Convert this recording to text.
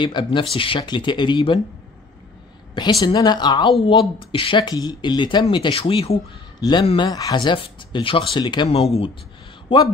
يبقى بنفس الشكل تقريبا، بحيث ان أنا أعوض الشكل اللي تم تشويهه لما حذفت الشخص اللي كان موجود. وابدا.